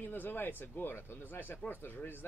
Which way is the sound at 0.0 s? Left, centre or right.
Left.